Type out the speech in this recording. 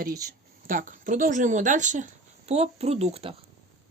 Річ. Так, продовжуємо далі по продуктах.